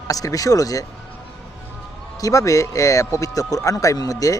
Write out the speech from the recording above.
আজকের বিষয় হলো যে কীভাবে পবিত্র কোরআন কারিমের মধ্যে।